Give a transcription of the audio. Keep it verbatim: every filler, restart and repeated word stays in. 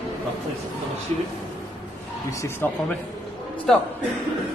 I'll place another shoe. You say stop for me. Stop.